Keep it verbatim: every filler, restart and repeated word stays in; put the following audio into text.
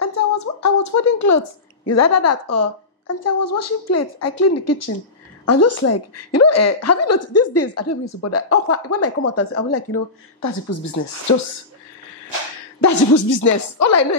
Auntie, I was I was folding clothes. Is either that or auntie, I was washing plates. I cleaned the kitchen. I'm just like, you know, eh, have you noticed these days? I don't even used to bother. Oh, when I come out and say, I'm like, you know, that's people's business. Just that's people's business. All I know.